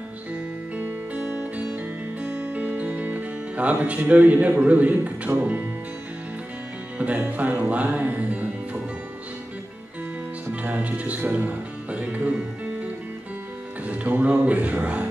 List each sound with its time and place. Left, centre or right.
0.7 s music: right
5.4 s speech: right
7.0 s music: right
10.5 s music: right
13.8 s speech: right